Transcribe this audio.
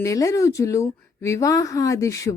నెల రోజులు వివాహాది.